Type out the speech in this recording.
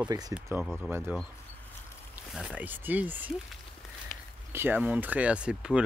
Trop excitant pour Troubadour. On a Paiste ici, qui a montré à ses poules.